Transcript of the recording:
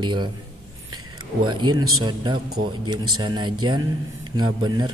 Wa in sadaqa jeung sanajan ngabener.